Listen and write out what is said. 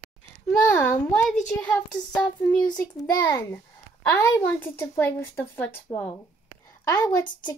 Mom, why did you have to stop the music then? I wanted to play with the football. I wanted to.